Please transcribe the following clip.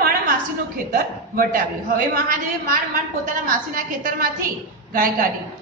માંડ માસીનું ખેતર વટાવ્યું. હવે મહાદેવે માંડ માંડ પોતાના માસીના ખેતરમાંથી ગાય કાઢી.